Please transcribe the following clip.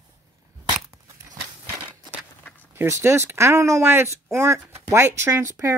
Here's disc. I don't know why it's orange, white transparent.